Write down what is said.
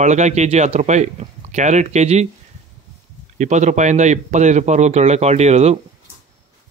ಬಾಳೆಕಾಯಿ ಕೆಜಿ 10 ರೂಪಾಯಿ, carrot KG 20 ರೂಪಾಯಿಂದ 25 ರೂಪಾಯಿವರೆಗೂ ಒಳ್ಳೆ ಕ್ವಾಲಿಟಿ ಇರೋದು.